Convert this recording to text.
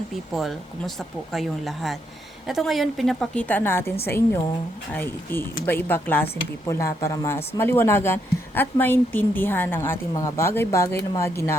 People, kumusta po kayong lahat? Ito ngayon, pinapakita natin sa inyo ay iba-iba klaseng people na para mas maliwanagan at maintindihan ang ating mga bagay-bagay na mga ginagawa.